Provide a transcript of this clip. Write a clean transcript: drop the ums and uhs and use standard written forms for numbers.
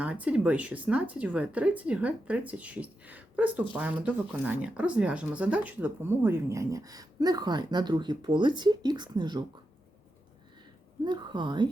B16, В30, Г36. Приступаємо до виконання. Розв'яжемо задачу за допомогою рівняння. Нехай на другій полиці х книжок. Нехай.